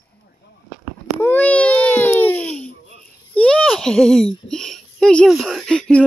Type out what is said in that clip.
Whee! Yay! Who's your...